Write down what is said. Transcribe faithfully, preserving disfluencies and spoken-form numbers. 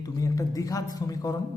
তুমি একটা দ্বিঘাত সমীকরণ।